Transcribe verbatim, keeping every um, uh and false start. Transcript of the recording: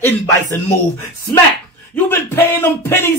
In Bison move. Smack, you've been paying them pennies.